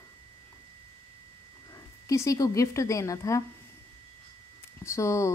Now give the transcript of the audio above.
किसी को गिफ्ट देना था। सो।